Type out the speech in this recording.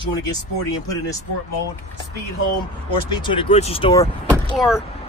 You want to get sporty and put it in sport mode, speed home or speed to the grocery store, or